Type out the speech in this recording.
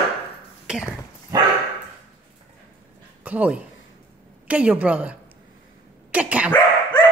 Get her. Chloe, get your brother. Get Cam.